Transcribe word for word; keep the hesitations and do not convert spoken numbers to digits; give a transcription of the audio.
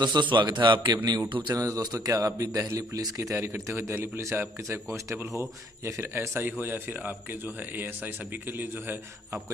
दोस्तों स्वागत है आपके अपने यूट्यूब चैनल। दोस्तों क्या आप भी दिल्ली पुलिस की तैयारी करते हो? दिल्ली पुलिस आपके चाहे कांस्टेबल हो या फिर एस I हो या फिर आपके जो है A S I, सभी के लिए जो है आपको।